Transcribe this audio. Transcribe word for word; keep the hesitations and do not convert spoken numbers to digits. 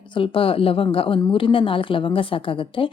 ಸ್ವಲ್ಪ ಲವಂಗ, ಒಂದು ಮೂರಿಂದ ನಾಲ್ಕು ಲವಂಗ ಸಾಕಾಗುತ್ತೆ.